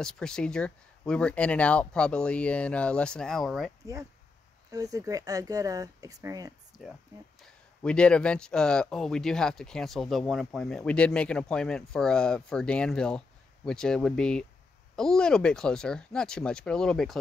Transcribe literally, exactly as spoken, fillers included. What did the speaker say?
Procedure. We were in and out probably in uh, less than an hour, right? Yeah. It was a great, a good uh, experience. Yeah. Yeah. We did eventually. Uh, oh, we do have to cancel the one appointment. We did make an appointment for uh, for Danville, which it would be a little bit closer, not too much, but a little bit closer.